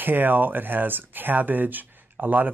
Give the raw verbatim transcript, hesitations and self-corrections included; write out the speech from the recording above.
kale, it has cabbage, a lot of